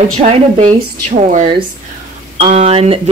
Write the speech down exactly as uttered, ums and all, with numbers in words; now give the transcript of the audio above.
I try to base chores on the